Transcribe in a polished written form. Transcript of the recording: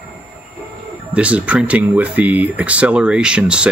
This is printing with the acceleration set.